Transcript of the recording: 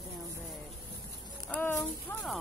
Damn bag. Hold on.